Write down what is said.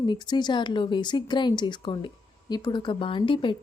Mixie జార్లో వేసి grind చేసుకోండి. ఇప్పుడు ఒక బాండి పెట్టి.